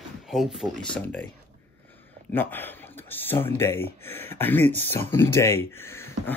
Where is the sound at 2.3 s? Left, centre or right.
Centre.